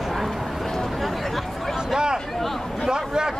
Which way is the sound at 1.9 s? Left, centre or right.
Right.